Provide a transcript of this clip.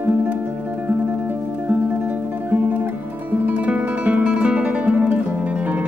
(no speech)